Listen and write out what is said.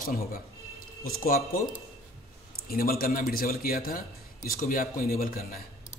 होगा, उसको आपको इनेबल करना, भी डिसेबल किया था, इसको भी आपको इनेबल करना है।